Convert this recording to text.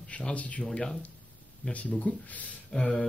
Charles, si tu nous regardes, merci beaucoup.